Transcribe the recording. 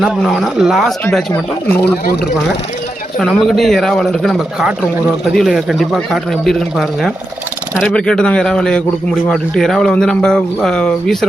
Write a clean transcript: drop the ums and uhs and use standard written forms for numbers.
என்ன பண்ணுவாங்கன்னா last batch மட்டும் நூல் போட்டிருப்பாங்க. ஸோ நம்மக்கிட்டையும் எறா வலை இருக்குது, நம்ம காட்டுறோம். ஒரு பதிவில் கண்டிப்பாக காட்டுறோம் எப்படி இருக்குன்னு பாருங்கள். நிறைய பேர் கேட்டுதாங்க எறா வலையை கொடுக்க முடியுமா அப்படின்ட்டு. எறா வலை வந்து நம்ம வீசுகிற.